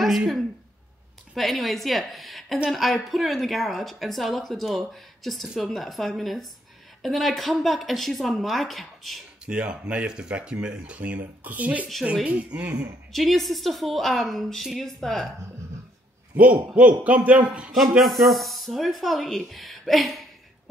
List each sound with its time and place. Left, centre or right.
0.0 s a woman's voice: centre
9.5 s speech: centre
13.1 s a man's voice: centre
16.3 s a man's voice: centre